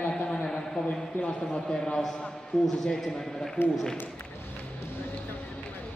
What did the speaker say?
Tämän erän kovin tilastonoteeraus 6,76.